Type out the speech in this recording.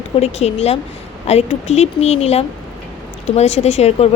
করে খেয়ে নিলাম আর একটু ক্লিপ নিয়ে নিলাম তোমাদের সাথে শেয়ার করবো।